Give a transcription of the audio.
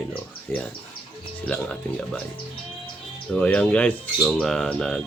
No? Ayan. Sila ang ating gabay. So ayan guys, kung